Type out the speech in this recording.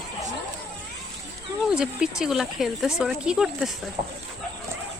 ওই যে পিচ্চিগুলা খেলতেছে, ওরা কি করতেছে?